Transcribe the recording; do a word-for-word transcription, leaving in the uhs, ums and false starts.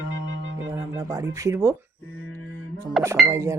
এবার আমরা বাড়ি ফিরবো। তোমরা সবাই যারা।